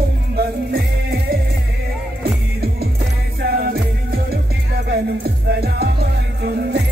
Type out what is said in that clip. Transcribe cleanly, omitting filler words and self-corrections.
വന്നേ. തിരുദേശമെരിഞ്ഞൊരു കിഴവനും സലാമായി ചൊന്നേ.